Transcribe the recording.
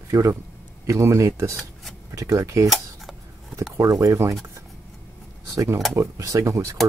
If you were to illuminate this particular case with a quarter wavelength signal, a signal whose quarter